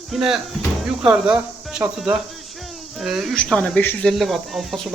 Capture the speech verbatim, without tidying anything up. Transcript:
Yine yukarıda çatıda üç tane beş yüz elli watt Alfa Solar.